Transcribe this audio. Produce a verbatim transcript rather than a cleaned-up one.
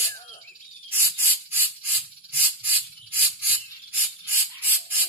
(no speech)